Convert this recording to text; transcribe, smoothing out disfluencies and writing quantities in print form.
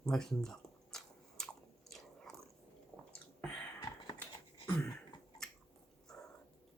맛있습니다.